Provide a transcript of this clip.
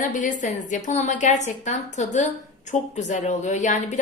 Bilirseniz yapın ama gerçekten tadı çok güzel oluyor. Yani.